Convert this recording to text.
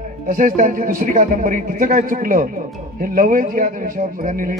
तसेच त्यांची दुसरी कादंबरी तिचं काय चुकलं हे लव्ह जिहाद विषयावर त्यांनी.